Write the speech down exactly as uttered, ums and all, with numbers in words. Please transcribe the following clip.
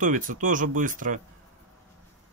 Готовится тоже быстро.